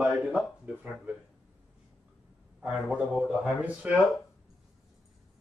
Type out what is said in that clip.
Light in a different way. And what about a hemisphere?